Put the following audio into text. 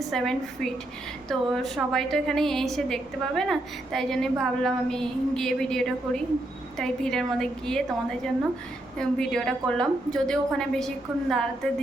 7 fit. তো সবাই তো এখানে এসে দেখতে পাবে না, তাই জন্যে ভাবলাম আমি গিয়ে ভিডিওটা করি। তাই ভিড়ের মধ্যে গিয়ে তোমাদের জন্য ভিডিওটা করলাম। যদিও ওখানে বেশিক্ষণ দাঁড়াতে।